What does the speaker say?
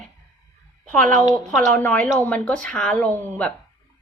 พอเราน้อยลงมันก็ช้าลงแบบ